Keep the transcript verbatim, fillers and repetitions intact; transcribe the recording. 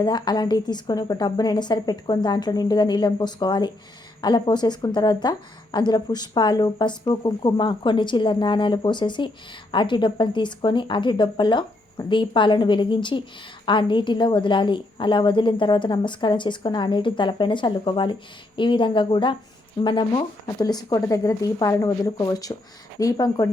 కదా, అలాంటివి తీసుకొని ఒక టబ్బునైనా సరే పెట్టుకొని దాంట్లో నిండుగా నీళ్ళని పోసుకోవాలి. అలా పోసేసుకున్న తర్వాత అందులో పుష్పాలు, పసుపు, కుంకుమ, కొన్ని చిల్లర నాణాలు పోసేసి అరటి డొప్పను తీసుకొని అరటి డొప్పలో దీపాలను వెలిగించి ఆ నీటిలో వదలాలి. అలా వదిలిన తర్వాత నమస్కారం చేసుకొని ఆ నీటిని తలపైన చల్లుకోవాలి. ఈ విధంగా కూడా మనము ఆ తులసి కోట దగ్గర దీపాలను వదులుకోవచ్చు. దీపం కొన్ని.